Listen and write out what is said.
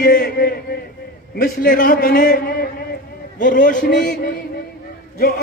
ये मिसल राह बने, वो रोशनी जो।